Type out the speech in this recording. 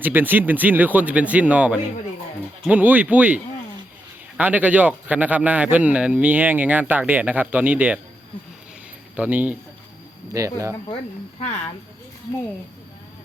สิเป็นสิ้นเป็นสิ้นหรือคนสิเป็นสิ้นนอบัดนี้ มุ่นอุ้ยปุ้ย อันนี้ก็ยอกกันนะครับนะให้เพิ่นมีแห้งให้งานตากแดดนะครับ ตอนนี้แดด ตอนนี้ แดดแล้ว น้ำเพิ่นผ้าหมู่